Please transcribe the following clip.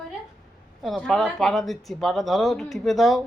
না, পাড়া পাড়া দিচ্ছি, পাটা ধরো, একটু টিপে দাও।